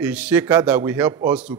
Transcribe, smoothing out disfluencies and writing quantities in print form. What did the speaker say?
A shaker that will help us to